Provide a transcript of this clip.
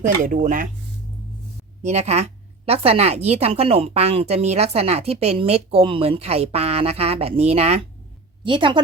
พื่อนเดี๋ยวดูนะ นี่นะคะ ลักษณะยีสต์ทำขนมปังจะมีลักษณะที่เป็นเม็ดกลมเหมือนไข่ปลานะคะ แบบนี้นะ ยีสต์ทำข